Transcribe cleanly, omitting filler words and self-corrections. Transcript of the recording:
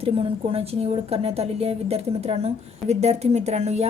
म्हणून कोणाची निवड करण्यात आलेली आहे विद्यार्थी मित्रांनो? विद्यार्थी मित्रांनो, या.